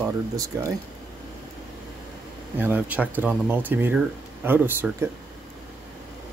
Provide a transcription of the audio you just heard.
Soldered this guy, and I've checked it on the multimeter out of circuit.